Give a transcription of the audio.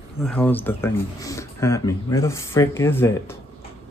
Where the hell is the thing? At me. Where the frick is it?